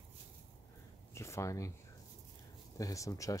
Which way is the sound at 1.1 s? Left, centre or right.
Centre.